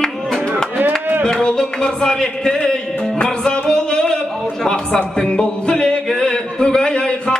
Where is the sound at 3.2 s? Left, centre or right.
Centre.